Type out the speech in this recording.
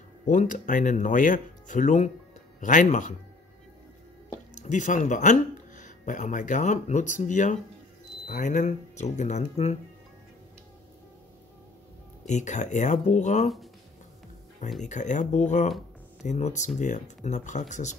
Und eine neue Füllung reinmachen. Wie fangen wir an? Bei Amalgam nutzen wir einen sogenannten EKR-Bohrer. Ein EKR-Bohrer, den nutzen wir in der Praxis.